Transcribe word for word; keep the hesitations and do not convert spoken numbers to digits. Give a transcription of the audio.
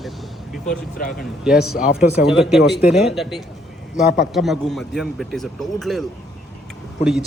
Before six రాకండి. Yes, after seven thirty వస్తేనే. నా పక్క మాకు మధ్యాహ్నం పెట్టేసారు, డౌట్ లేదు. ఇప్పుడు ఈ.